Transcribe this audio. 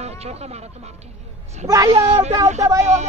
चौका मारा था आपके लिए। भाई आउट आउट भाई, हो।